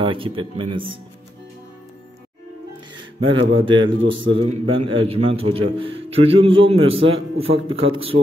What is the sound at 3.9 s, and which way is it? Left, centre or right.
Speech, right.